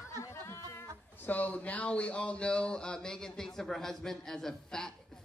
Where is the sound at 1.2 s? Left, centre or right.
Left; by 4.9 s centre.